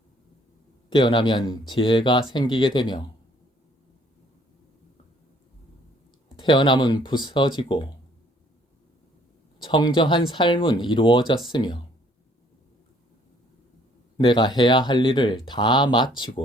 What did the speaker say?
깨어나면 지혜가 생기게 되며 태어남은 부서지고 청정한 삶은 이루어졌으며 내가 해야 할 일을 다 마치고.